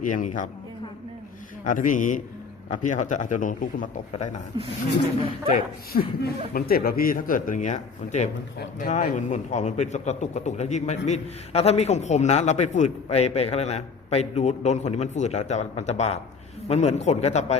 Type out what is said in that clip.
เอียงอย่างนี้ครับ อ่ะถ้าพี่อย่างนี้อ่ะพี่เขาจะอาจจะโดนลูกขึ้นมาตบก็ได้นะ เจ็บ มันเจ็บแล้วพี่ถ้าเกิดอย่างเงี้ย มันเจ็บใช่เหมือนถอดมันเป็นกระตุกกระตุกแล้วยิ่งไม่มีดแล้วถ้ามีดคมๆนะเราไปฝืดไปอะไรนะไปดูโดนขนที่มันฝืดแล้วมันจะบาดมันเหมือนขนก็จะไป